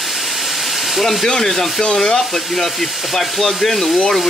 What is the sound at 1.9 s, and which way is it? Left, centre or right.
Speech, left.